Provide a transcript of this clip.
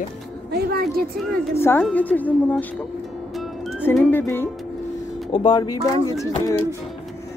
Hayır, ben getirmedim. Sen getirdin bunu aşkım. Senin bebeğin. O Barbie'yi ben getirdim, evet.